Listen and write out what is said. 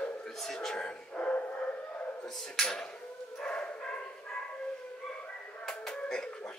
Good sit, Charlie. Good sit, buddy. Hey, watch.